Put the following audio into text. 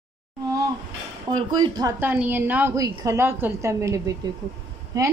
हाँ, और कोई उठाता नहीं है ना, कोई खला करता है मेरे बेटे को, है।